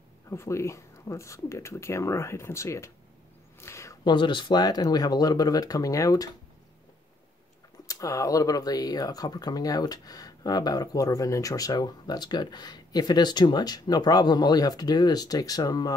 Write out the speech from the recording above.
Hopefully, let's get to the camera, it can see it. Once it is flat and we have a little bit of it coming out, a little bit of the copper coming out, about a quarter of an inch or so, that's good. If it is too much, no problem. All you have to do is take some